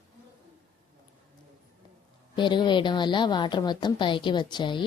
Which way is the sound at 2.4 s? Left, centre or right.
Centre.